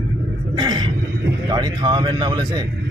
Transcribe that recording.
গাড়ি থামাবেন না বলেছে।